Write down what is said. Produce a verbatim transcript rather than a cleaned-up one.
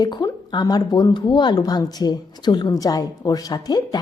দেখুন, আমার বন্ধুও আলু ভাঙছে, চলুন যাই ওর সাথে।